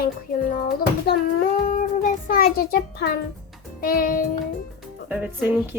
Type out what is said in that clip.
Renk uyumlu oldu. Bu da mor ve sadece pembe. Evet, seninki.